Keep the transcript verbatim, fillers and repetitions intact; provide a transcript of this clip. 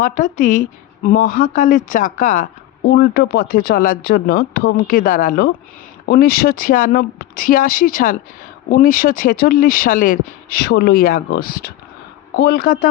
হঠাৎই মহাকালের চাকা উল্টো পথে চলার জন্য থমকে দাঁড়ালো উনিশশো ছিয়ানব্বই ছিয়াশি সাল উনিশশো ছেচল্লিশ সালের ষোলোই আগস্ট কলকাতা।